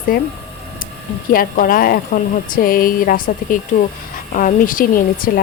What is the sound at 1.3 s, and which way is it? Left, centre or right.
A woman's voice, left.